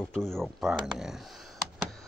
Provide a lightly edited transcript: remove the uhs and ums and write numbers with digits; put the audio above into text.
Gotują panie.